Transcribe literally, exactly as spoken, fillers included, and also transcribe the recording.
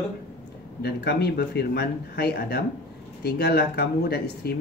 Dan kami berfirman, Hai Adam, tinggallah kamu dan isterimu.